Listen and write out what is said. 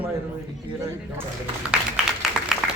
ഇടുക്കിയിലെ.